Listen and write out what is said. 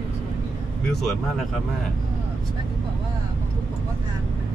วิวสวยมากเลยครับแม่ แม่ถึงบอกว่าบางคนบอกว่าทางมัน